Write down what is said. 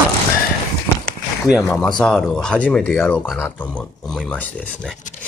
福山雅治を初めてやろうかなと思いましてですね。